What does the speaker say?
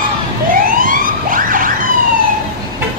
(no speech)